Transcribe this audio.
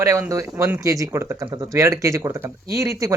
ಒಂದು 1 ಕೆಜಿ ಕೊಡ್ತಕ್ಕಂಥದ್ದು ಅಥವಾ 2 ಕೆಜಿ ಕೊಡ್ತಕ್ಕಂಥ ಈ ರೀತಿ.